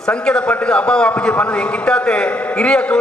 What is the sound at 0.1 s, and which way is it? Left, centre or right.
A man's voice, centre.